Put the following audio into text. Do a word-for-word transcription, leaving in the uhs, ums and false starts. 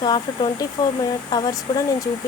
So after twenty four minute hours కూడా నేను చూపి.